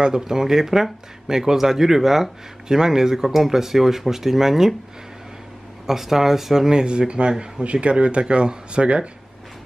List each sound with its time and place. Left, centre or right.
0.0 s speech: centre
5.9 s speech: centre; by 9.1 s right